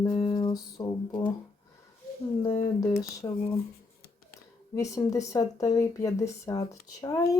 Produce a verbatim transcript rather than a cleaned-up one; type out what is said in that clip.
Не особо не дешево. вісімдесят три п'ятдесят чай.